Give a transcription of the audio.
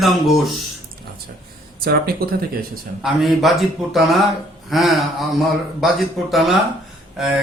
নাম ঘোষ। আচ্ছা স্যার, আপনি কোথা থেকে এসেছেন? আমি বাজিতপুর থানা, হ্যাঁ, আমার বাজিতপুর থানা।